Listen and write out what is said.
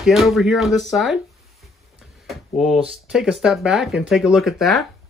Again, over here on this side, we'll take a step back and take a look at that.